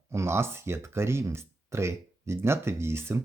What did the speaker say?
У нас є така рівність: 3 відняти 8.